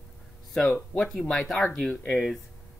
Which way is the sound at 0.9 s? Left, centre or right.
Centre.